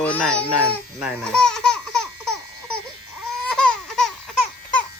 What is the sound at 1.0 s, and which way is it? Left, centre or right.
Baby laughter, centre.